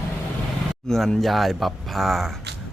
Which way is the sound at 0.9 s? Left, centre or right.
Centre.